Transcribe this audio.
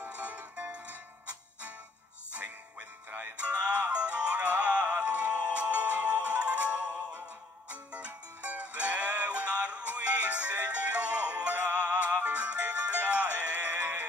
Se encuentra enamorado de una ruiseñora que trae.